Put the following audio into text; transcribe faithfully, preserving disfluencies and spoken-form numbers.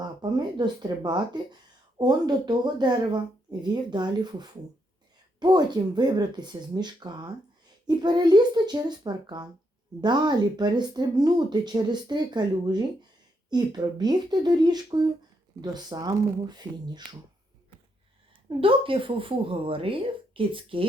Лапами дострибати он до того дерева, вів далі Фуфу. Потім вибратися з мішка і перелізти через паркан. Далі перестрибнути через три калюжі і пробігти доріжкою до самого фінішу. Доки Фуфу говорив, кицьки.